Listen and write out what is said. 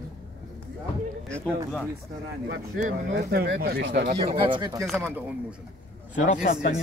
Что, куда? Вообще, муну, неме, киеуюне ачыкъ этген заманда он нужен. Сора бусагъатда.